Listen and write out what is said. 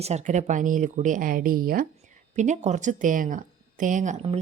ശർക്കര പാനിയിൽ കൂടി ആഡ് ചെയ്യുക. പിന്നെ കുറച്ച് തേങ്ങ നമ്മൾ